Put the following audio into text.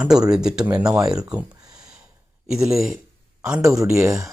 ஆண்டவருடைய திட்டம் என்னவா இருக்கும்? இதிலே ஆண்டவருடைய